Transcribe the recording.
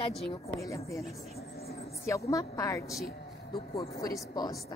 Cuidadinho com ele apenas. Se alguma parte do corpo for exposta.